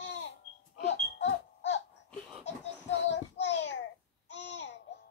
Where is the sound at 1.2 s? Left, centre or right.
Left.